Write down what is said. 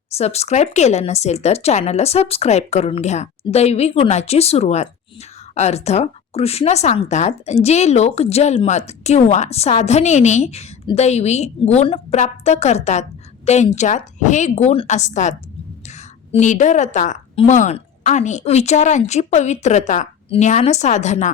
Subscribe केलं नसेल तर चॅनलला सबस्क्राईब करून घ्या. दैवी गुणाची सुरुवात. अर्थ, कृष्ण सांगतात, जे लोक जन्मत किंवा साधनेने दैवी गुण प्राप्त करतात त्यांच्यात हे गुण असतात. निडरता, मन आणि विचारांची पवित्रता, ज्ञानसाधना.